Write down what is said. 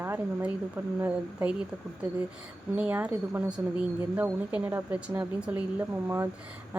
யார் இந்த மாதிரி இது பண்ண தைரியத்தை கொடுத்தது, உன்னை யார் இது பண்ண சொன்னது, இங்கே இருந்தால் உனக்கு என்னடா பிரச்சனை அப்படின்னு சொல்லி, இல்லை மாமா.